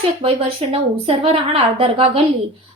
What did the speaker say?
शेख, वय वर्ष 9, सर्व राहणार दर्गा गल्ली.